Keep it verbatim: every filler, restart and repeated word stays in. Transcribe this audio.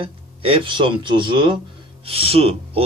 Epsom tuzu, su.